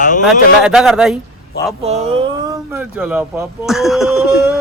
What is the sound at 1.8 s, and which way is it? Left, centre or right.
Speech, right.